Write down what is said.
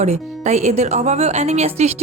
করে, তাই এদের অভাবেও অ্যানিমিয়া সৃষ্টি।